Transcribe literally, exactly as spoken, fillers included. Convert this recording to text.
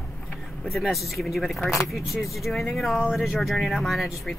With the message given to you by the cards. If you choose to do anything at all, it is your journey, not mine. I just read